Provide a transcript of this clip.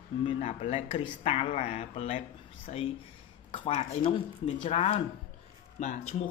មានអា Black Crystal អា Black ស្អីខ្វាតអីនោះមានច្រើនបាទឈ្មោះ។